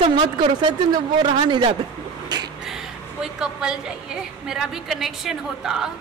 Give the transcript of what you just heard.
मत करो सच में, वो रहा नहीं जाता। कोई कपल चाहिए, मेरा भी कनेक्शन होता।